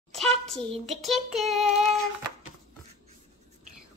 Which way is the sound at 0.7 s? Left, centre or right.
Centre.